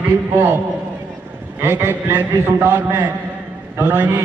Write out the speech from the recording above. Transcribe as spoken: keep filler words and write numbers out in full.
Team को एक एक पेनल्टी शूटआउट में दोनों ही।